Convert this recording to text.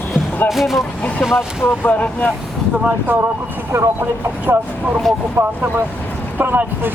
Загинув 18 березня 2014 року в Сімферополі під час штурму окупантами 13-ї.